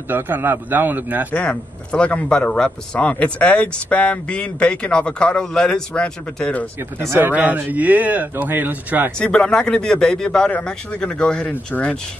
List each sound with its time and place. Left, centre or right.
0.1 s speech: right
1.3 s speech: centre
7.0 s speech: right
7.2 s speech: right
9.2 s speech: centre
11.5 s speech: left